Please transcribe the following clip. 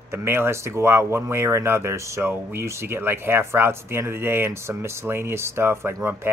The mail has to go out one way or another, so we usually get like half routes at the end of the day and some miscellaneous stuff like run.